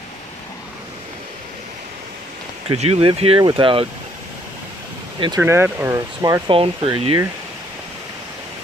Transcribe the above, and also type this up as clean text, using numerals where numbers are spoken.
Could you live here without internet or smartphone for a year?